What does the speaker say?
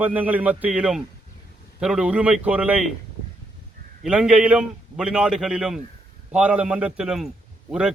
நிர்பந்தங்களின் மத்தியிலும் தன்னுடைய உரிமை கோரலை இலங்கையிலும் வெளிநாடுகளிலும் பாராளுமன்றத்திலும்.